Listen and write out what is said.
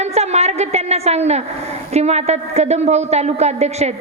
मार्ग त्यांना सांगणं, किंवा आता कदम भाऊ तालुका अध्यक्ष आहेत.